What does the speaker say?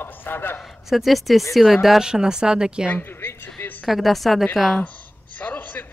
В соответствии с силой даршана садаки, когда садака